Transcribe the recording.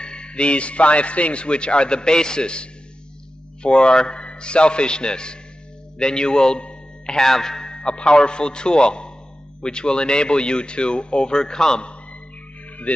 These five things which are the basis for selfishness, then you will have a powerful tool which will enable you to overcome.